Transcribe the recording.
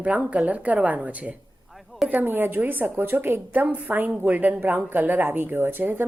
Brown colour કરવાનો છે. તમે અહીંયા જોઈ શકો છો કે એકદમ fine golden brown colour આવી ગયો છે અને તમે